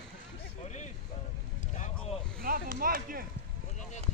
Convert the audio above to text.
Μπράβο, μάγκες!